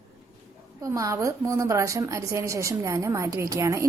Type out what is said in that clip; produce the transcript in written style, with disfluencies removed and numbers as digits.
അപ്പോൾ മാവ് 3 പ്രാവശ്യം അരിച്ചതിന് ശേഷം ഞാൻ മാറ്റി വയ്ക്കുകയാണ്.